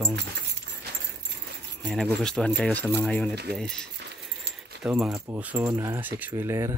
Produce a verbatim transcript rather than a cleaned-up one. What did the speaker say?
Kung may nagugustuhan kayo sa mga unit guys. Ito mga puso na six wheeler.